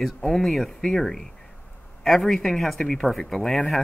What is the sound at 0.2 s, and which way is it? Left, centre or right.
Speech, centre.